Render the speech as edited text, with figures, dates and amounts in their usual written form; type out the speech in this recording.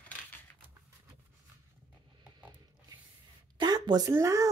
That was loud.